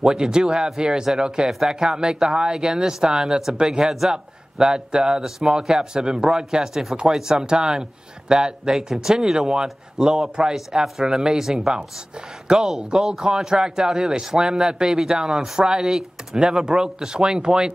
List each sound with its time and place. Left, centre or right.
0.0 s speech: centre
1.5 s speech: centre
1.8 s speech: right